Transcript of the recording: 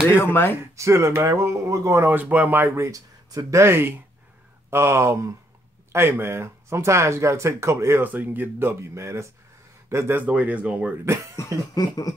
Chill, man. Chilling, man. What going on with your boy Mike Rich? Today, hey, man, sometimes you gotta take a couple of L's so you can get a W, man. That's the way this gonna work today.